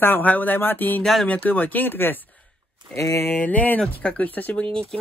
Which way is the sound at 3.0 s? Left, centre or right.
Left.